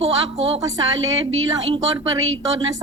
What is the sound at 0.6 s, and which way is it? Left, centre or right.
A woman's voice, centre.